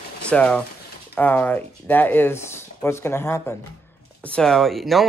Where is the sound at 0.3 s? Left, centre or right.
Centre.